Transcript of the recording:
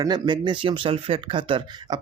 અને magnesium sulphate ખાતર આ.